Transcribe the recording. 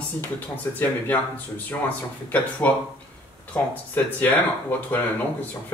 Ici que 37e est bien une solution. Si on fait 4 fois 37e, on va trouver le même nombre que si on fait